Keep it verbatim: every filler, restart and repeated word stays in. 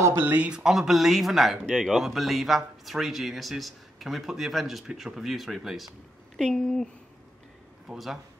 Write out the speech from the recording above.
I believe. I'm a believer now. There you go. I'm a believer. Three geniuses. Can we put the Avengers picture up of you three, please? Ding. What was that?